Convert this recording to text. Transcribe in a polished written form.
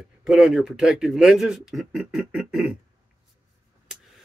Put on your protective lenses.